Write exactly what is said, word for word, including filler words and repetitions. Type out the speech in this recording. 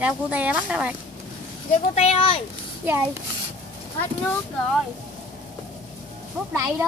Đâu cô te bắt các bạn. Vậy cô te ơi. Gì? Hết nước rồi. Hút đầy.